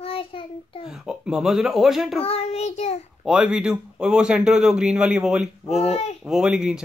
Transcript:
मामा जरा और सेंट्रो और वीडू और वो सेंट्रो जो ग्रीन वाली है, वो वाली, वो वाली ग्रीन।